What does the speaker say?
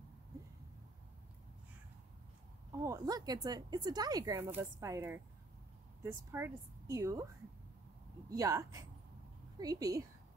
Oh, look, it's a diagram of a spider. This part is ew, yuck, creepy.